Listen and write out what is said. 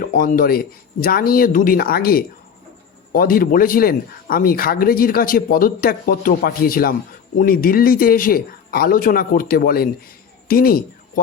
অন্দরে। জানিয়ে দুদিন আগে অধীর বলেছিলেন, আমি খাড়গেজির কাছে পদত্যাগপত্র পাঠিয়েছিলাম, উনি দিল্লিতে এসে আলোচনা করতে বলেন। তিনি।